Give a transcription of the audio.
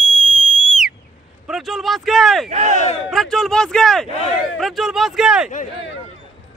Prajwal ಬಾಸ್ಗೆ, Prajwal ಬಾಸ್ಗೆ, Prajwal ಬಾಸ್ಗೆ.